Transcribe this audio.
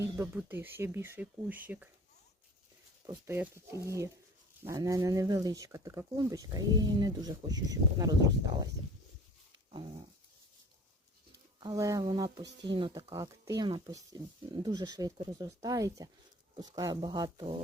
Міг би бути ще більший кущик. Просто я тут її, в мене невеличка така клумбочка, я її не дуже хочу, щоб вона розросталася. Але вона постійно така активна, дуже швидко розростається, пускає багато.